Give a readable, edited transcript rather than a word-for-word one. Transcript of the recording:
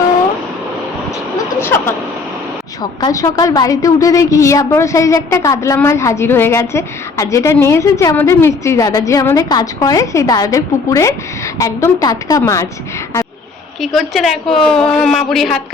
নতুন সকাল। সকাল সকাল বাড়িতে উঠে দেখি ইয়া বড় সাইজ একটা কাতলা মাছ হাজির হয়ে গেছে। আর যেটা নিয়ে এসেছে আমাদের মিস্ত্রি দাদা, যে আমাদের কাজ করে, সেই দাদাদের পুকুরের একদম টাটকা মাছ। আর কি করছে দেখো, মা বুড়ি হাত।